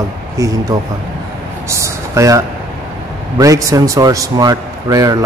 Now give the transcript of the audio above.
Hihinto ka. Kaya brake sensor smart rear.